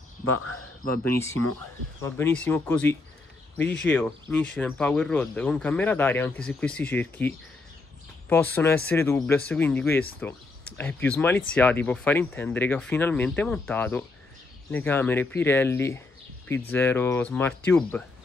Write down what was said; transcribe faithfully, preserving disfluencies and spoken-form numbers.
Va, va benissimo, va benissimo così. Vi dicevo, Michelin Power Road con camera d'aria, anche se questi cerchi possono essere tubeless, quindi questo ai più smaliziati può far intendere che ho finalmente montato le camere Pirelli P zero Smart Tube.